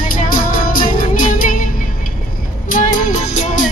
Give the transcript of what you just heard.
ലാവണ്യമേ.